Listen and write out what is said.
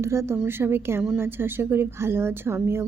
বন্ধুরা, তোমরা সবাই কেমন আছো? আশা করি ভালো আছো। আমিও।